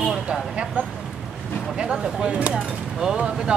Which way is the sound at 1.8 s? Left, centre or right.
Centre.